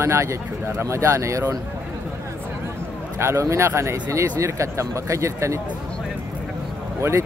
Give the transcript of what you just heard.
Manaa jechuudha. Ramadaana yeroon caaloomina kana isiniis ni hirkattan bakka jirtanitti. Walitti.